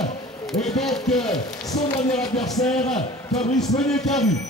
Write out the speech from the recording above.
Et donc son dernier adversaire, Fabrice Meunier-Caru.